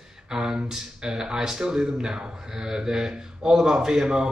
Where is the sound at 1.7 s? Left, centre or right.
Right.